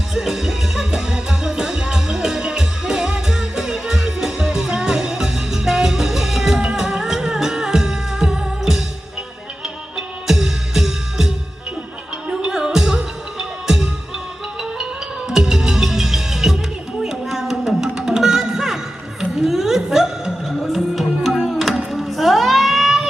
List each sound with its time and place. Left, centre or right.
0.1 s music: centre
10.2 s music: centre
12.3 s music: centre
15.3 s music: centre